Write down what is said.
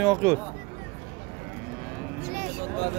Oq yo'l.